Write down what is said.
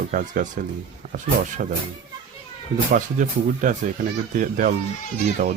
গাছগাছালি আসলে অসাধারণ। কিন্তু পাশে যে পুকুরটা আছে এখানে একটা দেওয়াল দিয়ে দেওয়া।